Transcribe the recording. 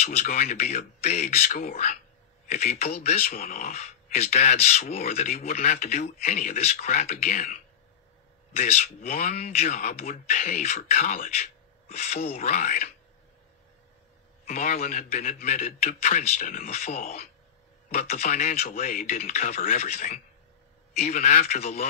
Was going to be a big score. If he pulled this one off, his dad swore that he wouldn't have to do any of this crap again. This one job would pay for college, the full ride. Marlon had been admitted to Princeton in the fall, but the financial aid didn't cover everything. Even after the loan.